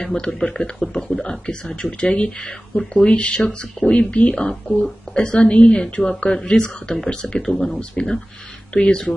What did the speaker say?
रहमत और बरकत खुद ब खुद आपके साथ जुड़ जाएगी। और कोई शख्स, कोई भी आपको ऐसा नहीं है जो आपका रिज़्क ख़त्म कर सके, तो नऊज़ुबिल्लाह। तो ये ज़रूर।